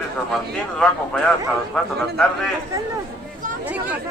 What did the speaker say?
San Martín nos va a acompañar hasta las 4 de la tarde.